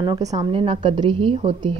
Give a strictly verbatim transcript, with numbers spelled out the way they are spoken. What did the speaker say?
के सामने नाकदरी ही होती है।